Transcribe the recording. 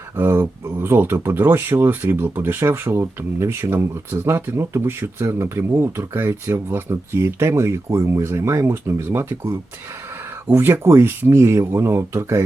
Золото подорожчало, срібло подешевшало. Там, навіщо нам це знати? Ну, тому що це напряму торкається, власне, тієї теми, якою ми займаємось, нумізматикою. У якоїсь мірі воно торкається.